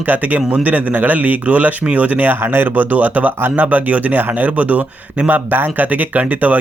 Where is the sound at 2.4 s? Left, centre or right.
Right.